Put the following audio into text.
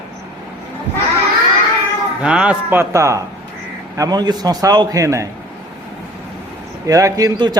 ঘাস পাতা, এমনকি শশাও খেয়ে নেয় এরা কিন্তু।